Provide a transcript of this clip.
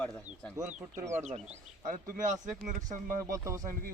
वाढ झाली चांगली. 2 फूट तरी वाढ झाली. आणि तुम्ही असं एक निरीक्षण बोलता सांगितलं की.